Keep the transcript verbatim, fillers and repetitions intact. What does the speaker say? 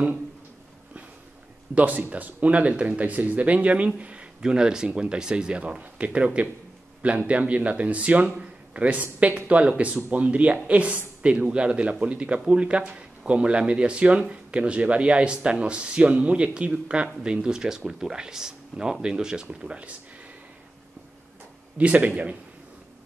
Dos citas, una del treinta y seis de Benjamin y una del cincuenta y seis de Adorno, que creo que plantean bien la tensión respecto a lo que supondría este lugar de la política pública como la mediación que nos llevaría a esta noción muy equívoca de industrias culturales, ¿no? De industrias culturales. Dice Benjamin.